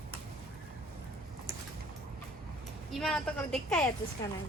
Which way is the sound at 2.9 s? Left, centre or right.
Centre.